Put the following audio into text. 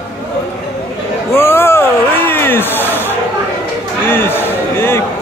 Wow, ish. Ish, ini.